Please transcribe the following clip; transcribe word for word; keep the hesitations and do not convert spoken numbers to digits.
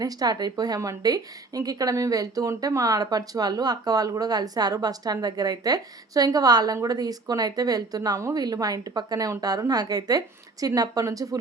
Start అయిపోయామండి. ఇంక ఇక్కడ మేము వెళ్తూ ఉంటే మా ఆడపడుచు వాళ్ళు, అక్క వాళ్ళు కూడా కలిసారు బస్ స్టాండ్ దగ్గర అయితే. సో ఇంకా వాళ్ళని కూడా తీసుకొని అయితే వెళ్తున్నాము. వీళ్ళు మా ఇంటి పక్కనే ఉంటారు. నాకైతే చిన్నప్పటి నుంచి ఫుల్.